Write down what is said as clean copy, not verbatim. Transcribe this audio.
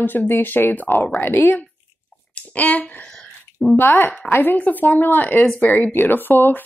Bunch of these shades already. But I think the formula is very beautiful.